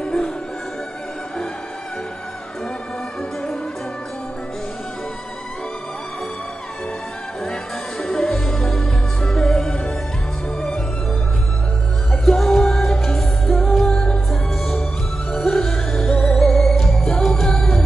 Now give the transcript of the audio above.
Don't call my name, don't call my name. I'm not your babe, I'm not your babe, not your babe. I don't wanna kiss, don't wanna touch. Fernando, don't call my